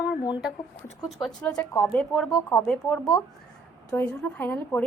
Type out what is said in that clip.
আমার মনটা খুব খুচখুচ করছিলো যে কবে পরবো কবে পরবো, তো এই জন্য ফাইনালি পরে।